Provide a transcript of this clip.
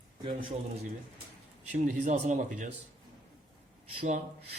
Görmüş olduğunuz gibi. Şimdi hizasına bakacağız. Şu an.